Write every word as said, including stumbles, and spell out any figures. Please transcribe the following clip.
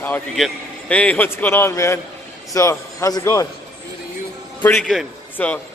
How I could get, hey, what's going on, man? So, how's it going? Good, and you? Pretty good. So,